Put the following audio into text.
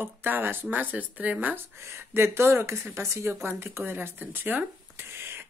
octavas más extremas de todo lo que es el pasillo cuántico de la ascensión.